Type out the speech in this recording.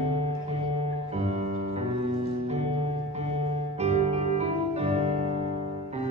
(no speech)